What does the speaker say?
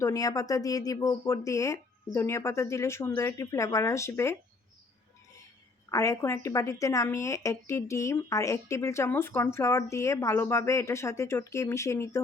ধনিয়া পাতা দিয়ে দিব উপর দিয়ে। ধনিয়া পাতা দিলে সুন্দর একটি ফ্লেভার আসবে। আর এখন একটি বাটিতে নামিয়ে একটি ডিম আর 1 টেবিল চামচ কর্নফ্লাওয়ার দিয়ে ভালোভাবে এটার সাথে চটকে মিশিয়ে নিতে।